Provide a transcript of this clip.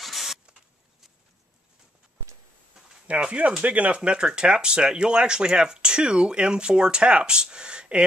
Now, if you have a big enough metric tap set, you'll actually have two M4 taps.